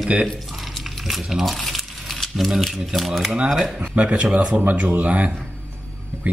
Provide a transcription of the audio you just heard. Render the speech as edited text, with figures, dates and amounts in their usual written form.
Perché sennò nemmeno ci mettiamo a ragionare. A me piace la formaggiosa, eh?